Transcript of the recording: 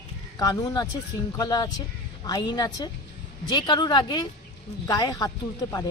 কানুন আছে, শৃঙ্খলা আছে, আইন আছে, যে কারুর আগে গায়ে হাত তুলতে পারে।